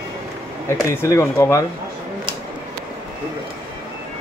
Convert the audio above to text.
একটি silicon cover.